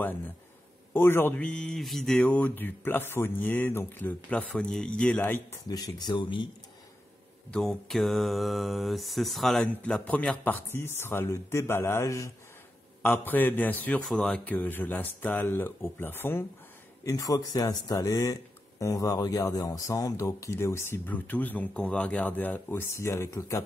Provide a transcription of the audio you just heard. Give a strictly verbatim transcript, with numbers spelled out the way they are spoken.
Aujourd'hui, vidéo du plafonnier, donc le plafonnier Yeelight de chez Xiaomi. Donc euh, ce sera la, la première partie, ce sera le déballage. Après, bien sûr, faudra que je l'installe au plafond. Une fois que c'est installé, on va regarder ensemble. Donc il est aussi Bluetooth, donc on va regarder aussi avec le capteur.